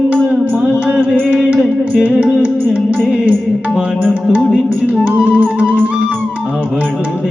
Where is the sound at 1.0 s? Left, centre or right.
Right.